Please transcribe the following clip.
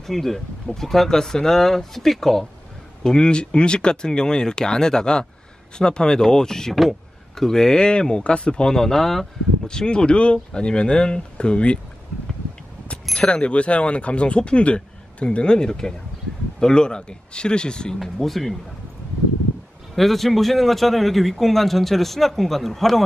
품들, 뭐 부탄가스나 스피커, 음식 같은 경우는 이렇게 안에다가 수납함에 넣어주시고, 그 외에 뭐 가스 버너나 뭐 침구류 아니면은 그 위 차량 내부에 사용하는 감성 소품들 등등은 이렇게 그냥 널널하게 실으실 수 있는 모습입니다. 그래서 지금 보시는 것처럼 이렇게 윗공간 전체를 수납 공간으로 활용할